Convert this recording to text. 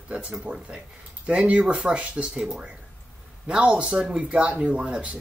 That's an important thing. Then you refresh this table right here. Now all of a sudden we've got new lineups in.